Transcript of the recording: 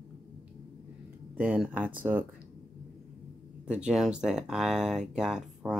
Then I took the gems that I got from